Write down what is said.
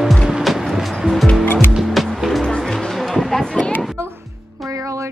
We're already.